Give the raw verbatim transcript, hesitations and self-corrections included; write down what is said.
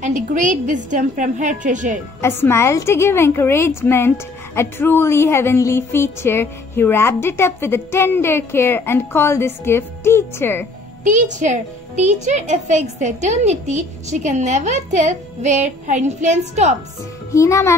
And great wisdom from her treasure. A smile to give encouragement, a truly heavenly feature. He wrapped it up with a tender care and called this gift Teacher. Teacher, teacher affects the eternity. She can never tell where her influence stops. Hina ma'am.